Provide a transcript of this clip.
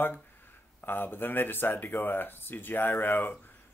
But then they decided to go a CGI route.